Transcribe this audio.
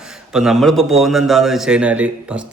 അപ്പൊ നമ്മളിപ്പോ പോകുന്ന എന്താന്ന് വെച്ച് കഴിഞ്ഞാല്